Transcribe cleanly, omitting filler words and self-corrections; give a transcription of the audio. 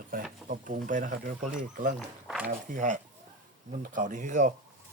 ไปปรับปรุงไปนะครับเดี๋ยวพอลี่กำลังหาที่ให้ มันเก่าดีคือเก่า